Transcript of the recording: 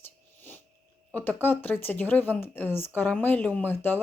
Отака 30 гривень з карамеллю, мигдалем.